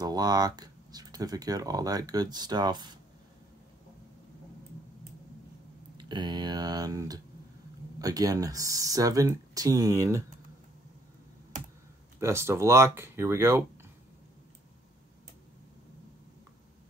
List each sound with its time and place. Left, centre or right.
0.0 s speech: centre
5.9 s speech: centre
12.2 s speech: centre